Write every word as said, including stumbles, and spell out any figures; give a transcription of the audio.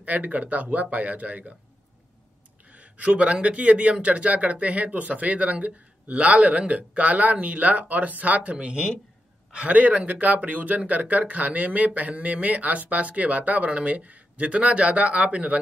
Add करता हुआ पाया जाएगा। शुभ रंग की यदि हम चर्चा करते हैं तो सफेद रंग, लाल रंग, काला, नीला और साथ में ही हरे रंग का प्रयोजन कर कर खाने में, पहनने में, आसपास के वातावरण में जितना ज्यादा आप इन रंग।